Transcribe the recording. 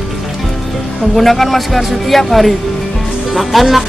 Menggunakan masker setiap hari. Makan.